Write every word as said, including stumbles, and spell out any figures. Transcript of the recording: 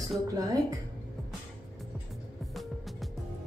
Look like.